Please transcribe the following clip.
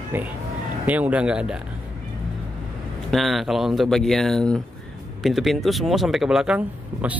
Nih, ini yang udah nggak ada. Nah, kalau untuk bagian pintu-pintu semua sampai ke belakang masih.